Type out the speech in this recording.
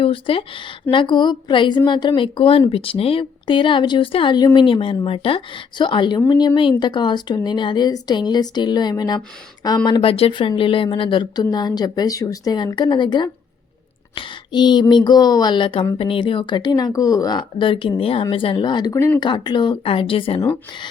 చూస్తే నాకు ప్రైస్ మాత్రం ఎక్కువ అనిపించినాయి. తీరా అవి చూస్తే అల్యూమినియమే అనమాట. సో అల్యూమినియమే ఇంత కాస్ట్ ఉంది. నేను అదే స్టెయిన్లెస్ స్టీల్లో ఏమైనా మన బడ్జెట్ ఫ్రెండ్లీలో ఏమైనా దొరుకుతుందా అని చెప్పేసి చూస్తే కనుక నా దగ్గర ఈ మిగో వాళ్ళ కంపెనీది ఒకటి నాకు దొరికింది అమెజాన్లో. అది కూడా నేను కార్ట్లో యాడ్ చేశాను.